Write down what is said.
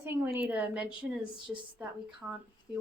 Thing we need to mention is just that we can't feel.